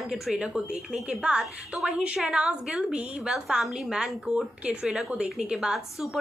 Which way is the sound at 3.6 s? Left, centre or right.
Centre.